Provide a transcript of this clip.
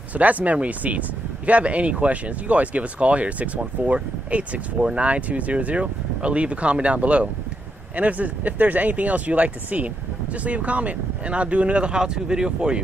So that's memory seats. If you have any questions, you can always give us a call here at 614-864-9200 or leave a comment down below. And if there's anything else you'd like to see, just leave a comment and I'll do another how-to video for you.